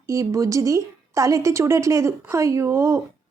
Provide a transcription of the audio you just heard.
ఈ బుజ్జిది తలెత్తి చూడట్లేదు. అయ్యో.